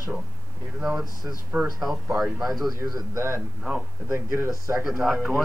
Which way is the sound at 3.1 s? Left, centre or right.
Right.